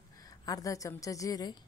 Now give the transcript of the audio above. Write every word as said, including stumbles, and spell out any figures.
अर्धा चमचा जिरे.